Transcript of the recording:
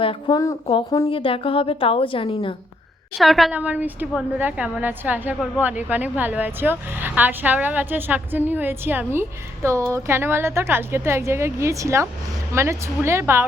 এখন কখন গিয়ে দেখা হবে তাও জানি না। সকাল আমার মিষ্টি বন্ধুরা, কেমন আছো? আশা করবো অনেক অনেক ভালো আছো। আর শ্যাওড়া গাছের শাকচুন্নি হয়েছি আমি। তো কেন বলো তো, কালকে তো এক জায়গায় গিয়েছিলাম, মানে চুলের